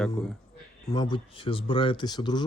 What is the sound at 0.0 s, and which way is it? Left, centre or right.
Speech, centre.